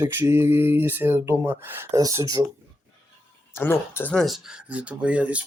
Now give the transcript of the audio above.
Якщо я вдома сиджу. Ну, ти знаєш, типу, я.